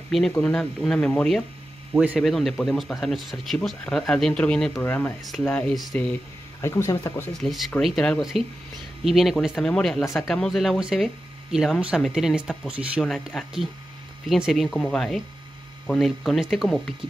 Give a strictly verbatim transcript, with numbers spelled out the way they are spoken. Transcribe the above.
Viene con una, una memoria U S B donde podemos pasar nuestros archivos. Adentro viene el programa Sla, este, ay, ¿cómo se llama esta cosa? Slash Creator, algo así. Y viene con esta memoria. La sacamos de la U S B y la vamos a meter en esta posición aquí. Fíjense bien cómo va, ¿eh? Con el, con este como piquito.